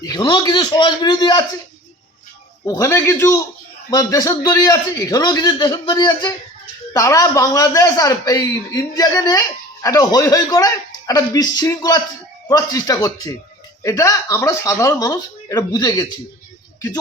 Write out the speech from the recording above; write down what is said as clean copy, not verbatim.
এখানেও কিছু সমাজ বিরোধী আছে, ওখানে কিছু মানে দেশের আছে, এখানেও কিছু দেশের আছে। তারা বাংলাদেশ আর এই ইন্ডিয়াকে নিয়ে একটা হৈ হৈ করে একটা বিশৃঙ্খলা করার চেষ্টা করছে। এটা আমরা সাধারণ মানুষ এটা বুঝে গেছি। কিছু।